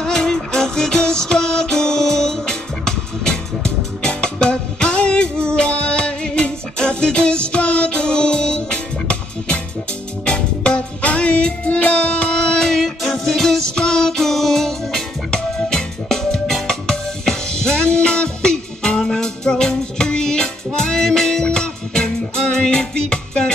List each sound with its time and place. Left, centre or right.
0.0 s music: centre
12.6 s music: centre